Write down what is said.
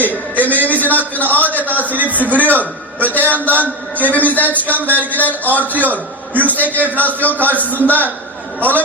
Emeğimizin hakkını adeta silip süpürüyor. Öte yandan cebimizden çıkan vergiler artıyor. Yüksek enflasyon karşısında alım